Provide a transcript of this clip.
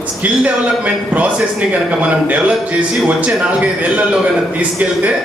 Skill development process ని కనుక మనం డెవలప్ చేసి వచ్చే 4-5 ఏళ్లలో కనుక తీసుకెళ్తే.